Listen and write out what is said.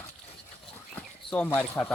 સો માર ખાતા.